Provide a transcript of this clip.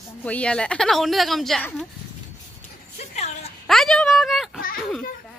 பொய்யால நான் ஒண்ணுதான் காமிச்சேன். ராஜு வாங்க.